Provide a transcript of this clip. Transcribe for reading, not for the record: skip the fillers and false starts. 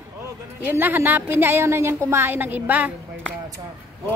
Yun na, hanapin niya. Ayaw na niyang kumain ng iba. May lasa.